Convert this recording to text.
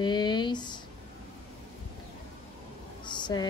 6, 7.